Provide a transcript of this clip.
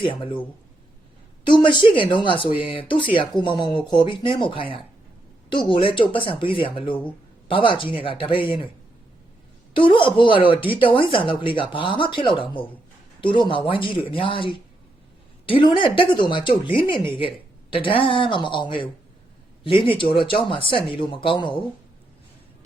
စရာမလိုဘူး။သူမရှိခင်တုန်းကဆိုရင်သူ့ဆရာကိုမောင်မောင်ကိုခေါ်ပြီးနှဲမှုတ်ခိုင်းရတယ်သူ့ကိုလည်းကျုပ်ပိုက်ဆံပေးစရာမလိုဘူး။ဘဘကြီးနဲ့ကတပည့်ရင်းတွေ။သူတို့အဖိုးကတော့ဒီတဝိုင်းစာလောက်ကလေးကဘာမှဖြစ်တော့တာမဟုတ်ဘူး။သူတို့မှာဝိုင်းကြီးတွေအများကြီး။ဒီလိုနဲ့တက္ကသိုလ်မှာကျုပ်၄နှစ်နေခဲ့တယ်တတန်းမှမအောင်ခဲ့ဘူး။၄နှစ်ကျော်တော့ကျောင်းမှာဆက်နေလို့မကောင်းတော့ဘူး။